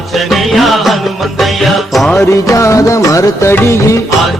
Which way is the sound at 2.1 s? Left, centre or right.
Left.